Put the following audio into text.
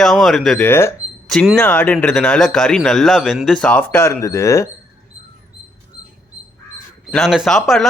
இருந்தது. சின்ன ஆடுன்றதுனால கறி நல்லா வெந்து சாஃப்டா இருந்தது. நாங்கள் சாப்பாடுலாம்.